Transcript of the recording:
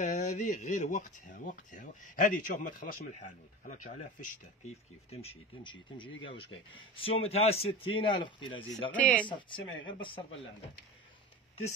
هذه غير وقتها وقتها. هذه تشوف ما تخلصش من الحانوت، خلاص عليها في الشتاء كيف كيف تمشي تمشي تمشي كاع واش كاين. سومتها 60,000 أختي العزيزة، غير بالصرف تسمعي، غير بالصرف لهنا.